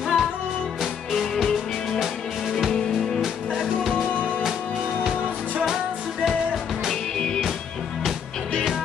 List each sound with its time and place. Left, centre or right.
0.0 s music: centre
3.2 s music: centre
6.2 s music: centre
7.2 s music: centre